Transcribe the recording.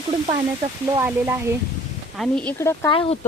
इकडून पाण्याचा फ्लो आलेला आहे. आणि इकडं काय होतं?